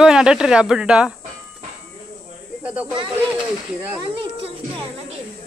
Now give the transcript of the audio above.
ना डट रहा बुड्ढा।